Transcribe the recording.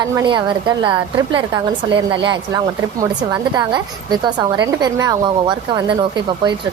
கண்மணி அவர்கள் ட்ரிப்பில் இருக்காங்கன்னு சொல்லியிருந்தா இல்லையா? ஆக்சுவலாக அவங்க ட்ரிப் முடிச்சு வந்துட்டாங்க. Because அவங்க ரெண்டு பேருமே அவங்கவுங்க ஒர்க்கை வந்து நோக்கி இப்போ போயிட்டு.